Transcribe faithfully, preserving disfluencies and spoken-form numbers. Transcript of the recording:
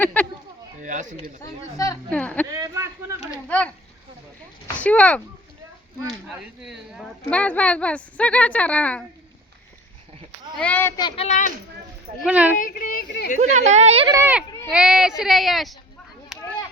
शिवम. हम्म. बस बस बस, सगळा चारा. कुणा कुणाला? इकडे ए श्रेयश.